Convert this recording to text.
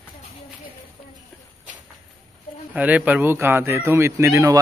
अरे प्रभु कहाँ थे तुम इतने दिनों बाद?